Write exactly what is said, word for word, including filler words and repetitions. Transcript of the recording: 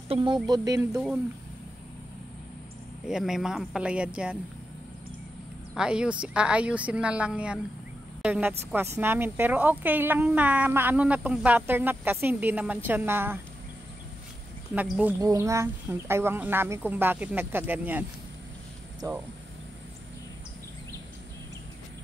Tumubo din doon. Ayan, may mga ampalaya dyan. Aayusin, aayusin na lang yan. Butternut squash namin. Pero okay lang na maano na tong butternut kasi hindi naman siya na nagbubunga. Aywan namin kung bakit nagkaganyan. So,